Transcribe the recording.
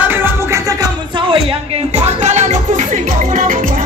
Mukataka mu nsawo yange nkwagala n'okusinga obulamu.